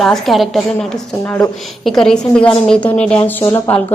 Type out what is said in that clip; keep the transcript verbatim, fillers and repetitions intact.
రాజ్ క్యారెక్టర్లో నటిస్తున్నాడు. ఇక రీసెంట్గానే నీతోనే డ్యాన్స్ షోలో పాల్గొ.